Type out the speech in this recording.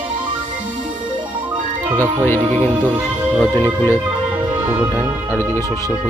তো দেখো এদিকে কিন্তু রজনী ফুলের পুরোটাই, আর ওদিকে সর্ষে ফুল।